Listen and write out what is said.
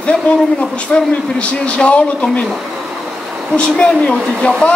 Δεν μπορούμε να προσφέρουμε υπηρεσίες για όλο το μήνα. Που σημαίνει ότι για